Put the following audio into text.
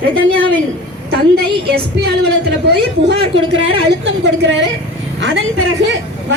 ரிதன்யாவின் தந்தை எஸ்பி அலுவலகத்தில் போய் புகார் கொடுக்கிறாரு, அழுத்தம் கொடுக்கிறாரு. அதன் பிறகு